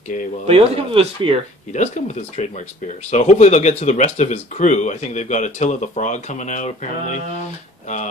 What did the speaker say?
Okay, well, But he also comes with a spear. He does come with his trademark spear. So hopefully they'll get to the rest of his crew. I think they've got Attila the Frog coming out, apparently.